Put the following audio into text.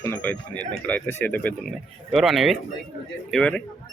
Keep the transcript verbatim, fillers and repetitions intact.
ప్రయత్నం చేద్దాం. ఇక్కడ అయితే సేద్య పెద్ద ఉన్నాయి. ఎవరు అనేవి? ఎవరు?